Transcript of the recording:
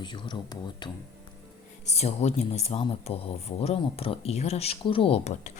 Роботу. Сьогодні ми з вами поговоримо про іграшку робот.